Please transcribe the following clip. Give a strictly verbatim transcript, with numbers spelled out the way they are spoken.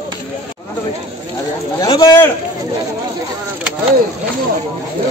డెబ్బై ఏడు.